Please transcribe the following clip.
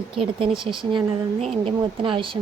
എടുത്തതിന് ശേഷം ഞാനതൊന്ന് എന്റെ മുഖത്തിന് ആവശ്യം.